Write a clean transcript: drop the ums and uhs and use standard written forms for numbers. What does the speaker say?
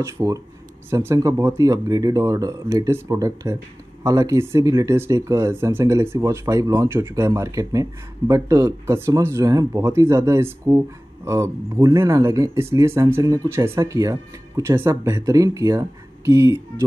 4 Samsung का बहुत ही upgraded और लेटेस्ट प्रोडक्ट है। हालांकि इससे भी लेटेस्ट एक Samsung Galaxy watch 5 launch हो चुका है मार्केट में, बट कस्टमर्स जो हैं बहुत ही ज़्यादा इसको भूलने ना लगें, इसलिए सैमसंग ने कुछ ऐसा किया, कुछ ऐसा बेहतरीन किया कि जो।